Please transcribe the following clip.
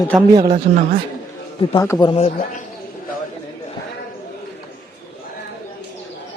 தம்பியாக்கெல்லாம் சொன்னாங்க, போய் பார்க்க போகிற மாதிரி தான்.